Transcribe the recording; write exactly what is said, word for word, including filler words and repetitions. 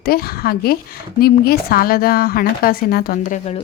ಹಾಗೆ ನಿಮಗೆ ಸಾಲದ ಹಣಕಾಸಿನ ತೊಂದರೆಗಳು.